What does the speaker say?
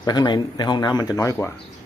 ไปข้างในในห้องน้ำมันจะน้อยกว่า